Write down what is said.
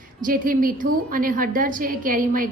જેથી મીઠું અને હળદર છે એ કેરીમાં.